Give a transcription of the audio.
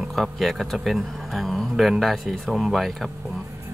ขอบเกียร์ก็จะเป็นหนังเดินได้สีส้มไวครับผม